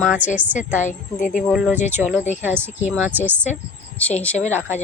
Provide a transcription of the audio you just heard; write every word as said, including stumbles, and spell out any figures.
মাছ এসছে, তাই দিদি বললো যে চলো দেখে আসি কী মাছ এসছে, সেই হিসেবে রাখা যায়।